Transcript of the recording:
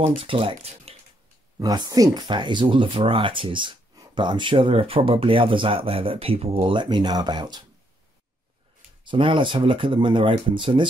One to collect. And I think that is all the varieties, but I'm sure there are probably others out there that people will let me know about. So now let's have a look at them when they're open. So in this